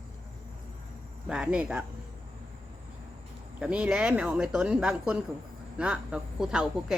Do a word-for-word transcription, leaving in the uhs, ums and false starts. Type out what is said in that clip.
บาทนี่ก็ ก็มีแล้วไม่ออกไม่ตนบางคนก็เนาะก็ผู้เฒ่าผู้แก่